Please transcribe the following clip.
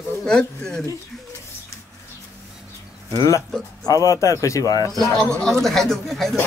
ल अब त खुसी भयो। अब त खाइदेऊ, खाइदेऊ।